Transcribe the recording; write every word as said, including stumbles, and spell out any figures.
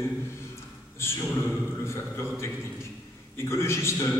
Sur le, le facteur technique. Écologiste.